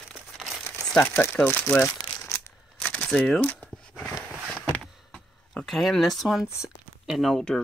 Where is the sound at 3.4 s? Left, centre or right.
Centre.